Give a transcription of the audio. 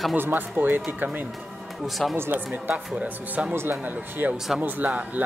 Más poéticamente, usamos las metáforas, usamos la analogía, usamos la